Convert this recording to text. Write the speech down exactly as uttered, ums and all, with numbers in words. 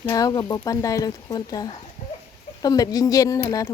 หนาวกับบ่ปานใดเลยทุกคนจ้า ลมแบบเย็นๆหั้นนะ.